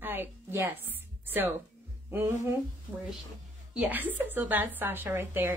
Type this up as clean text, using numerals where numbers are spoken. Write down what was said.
Yes. So, where is she? Yes, so that's Sasha right there.